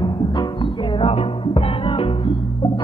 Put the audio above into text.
Get up, stand up.